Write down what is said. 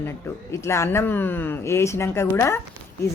అన్నట్టు. ఇట్లా అన్నం వేసినాక కూడా ఈ.